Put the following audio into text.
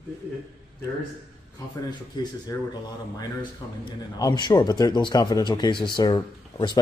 There's confidential cases here with a lot of minors coming in and out. I'm sure, but those confidential cases, sir, respect.